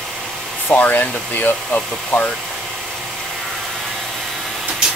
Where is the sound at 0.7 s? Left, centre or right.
Left.